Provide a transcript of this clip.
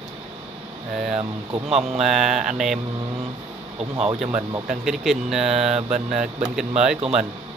Cũng mong anh em ủng hộ cho mình một đăng ký kênh bên kênh mới của mình.